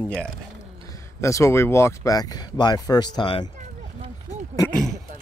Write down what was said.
Yet. That's what we walked back by first time.